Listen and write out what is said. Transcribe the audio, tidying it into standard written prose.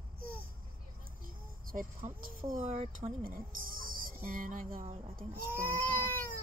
So I pumped for 20 minutes and I got, I think that's 4.5.